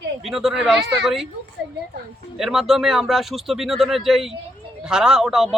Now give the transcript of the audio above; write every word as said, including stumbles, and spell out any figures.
বিনোদনের ব্যবস্থা করি। এর মাধ্যমে আমরা সুস্থ বিনোদনের যেই ধারা, ওটা।